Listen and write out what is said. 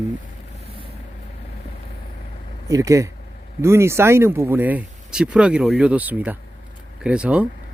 이렇게 눈이 쌓이는 부분에 지푸라기를 올려뒀습니다. 그래서